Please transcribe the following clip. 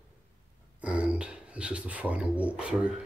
And this is the final walkthrough.